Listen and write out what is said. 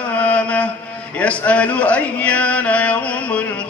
يسأل أيان يوم.